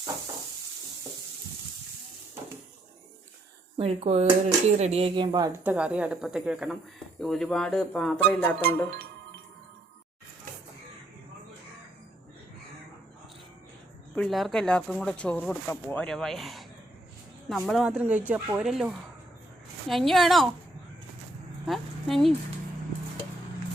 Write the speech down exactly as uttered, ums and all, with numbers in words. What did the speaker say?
മെഴുക്കുപുരട്ടി റെഡിയാക്കി കഴിയുമ്പോൾ അടുത്ത കറി അടുപ്പത്തേക്ക് വെക്കണം. ഒരുപാട് പാത്രം ഇല്ലാത്തതുകൊണ്ട് പിള്ളേർക്ക് എല്ലാവർക്കും കൂടെ ചോറ് കൊടുക്കാം. പോരെ വയ, നമ്മൾ മാത്രം കഴിച്ചാൽ പോരല്ലോ. ഞഞ്ഞി വേണോ? ഏ ഞഞ്ഞി.